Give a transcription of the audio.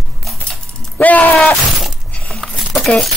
Ah! Okay.